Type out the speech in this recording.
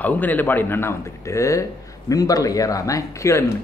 அவங்க நிலைப்பாடு என்னன்னா வந்துக்கிட்டு மிம்பரில் ஏறாமல் கீழே நின்று.